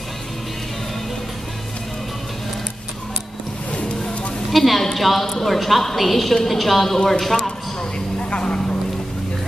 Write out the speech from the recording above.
And now jog or trot, please. Show the jog or trot.